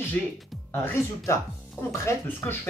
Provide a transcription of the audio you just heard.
J'ai un résultat concret de ce que je fais.